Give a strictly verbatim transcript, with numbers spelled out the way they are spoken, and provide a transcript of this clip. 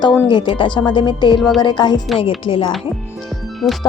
परतवून घेते. त्याच्यामध्ये मी तेल वगैरे काहीच नाही घेतलेलं आहे, नुसतं.